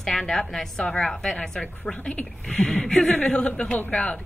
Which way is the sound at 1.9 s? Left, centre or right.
Left.